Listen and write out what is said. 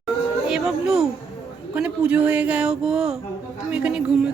এ বাবলু, ওখানে পুজো হয়ে গেল গো, তুমি এখানে ঘুমিয়ে।